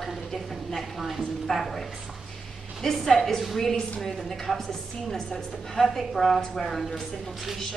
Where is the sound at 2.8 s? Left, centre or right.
Centre.